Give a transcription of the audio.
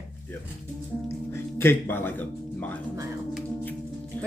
Yep. Cake by like a mile. Mile.